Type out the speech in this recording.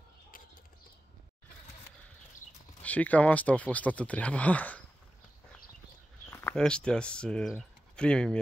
Și cam asta a fost toată treaba. Ăștia sunt primii.